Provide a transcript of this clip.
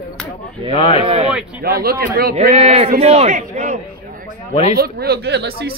Nice. Y'all looking real pretty. Yeah, come on. Y'all look real good. Let's see.